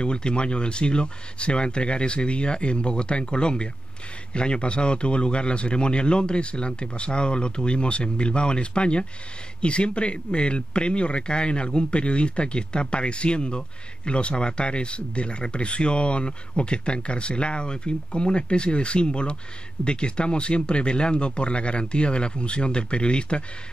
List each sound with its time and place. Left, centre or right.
0.0 s speech: left